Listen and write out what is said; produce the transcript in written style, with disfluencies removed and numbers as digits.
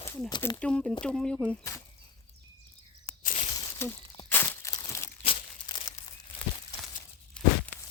พุ่นน่ะเป็นจุ่มเป็นจุ่มอยู่พุ่น พุ่น